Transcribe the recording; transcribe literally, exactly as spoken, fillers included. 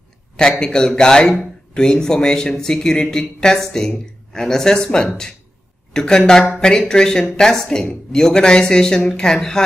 Technical Guide to Information Security Testing and Assessment. To conduct penetration testing, the organization can hire